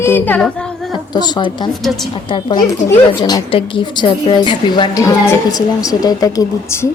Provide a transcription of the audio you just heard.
এগুলো এত শয়তান। আর তারপর আমি কিন্তু তার জন্য একটা গিফট সারপ্রাইজ রেখেছিলাম, সেটাই তাকে দিচ্ছি।